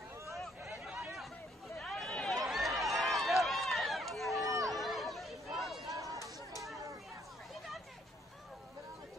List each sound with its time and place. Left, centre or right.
1.9 s run: centre
4.6 s chatter: centre
5.9 s chatter: right